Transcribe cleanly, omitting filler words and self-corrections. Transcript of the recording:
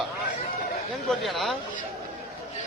ಏನ್ ಕೊಡ್ತೀಯಣ್ಣ?